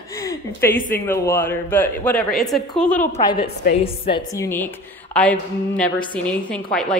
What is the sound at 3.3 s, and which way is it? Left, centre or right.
Speech, left.